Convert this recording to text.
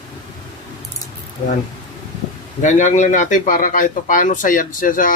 Yan. Ganyan lang natin para kahit paano sayad siya sa